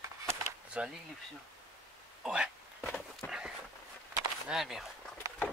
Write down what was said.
Залили все. Ой. Да, Бим.